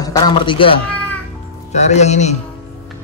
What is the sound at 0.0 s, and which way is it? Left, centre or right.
A man's voice, centre.